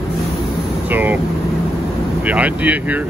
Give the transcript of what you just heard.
So the idea here